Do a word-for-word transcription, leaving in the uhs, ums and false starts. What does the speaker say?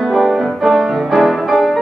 (no speech)